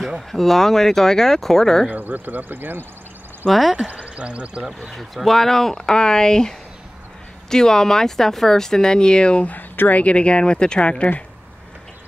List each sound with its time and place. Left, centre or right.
0.3 s speech: centre
1.9 s speech: right
3.4 s speech: centre
3.8 s speech: right
4.9 s speech: centre; by 9.5 s left
9.5 s speech: left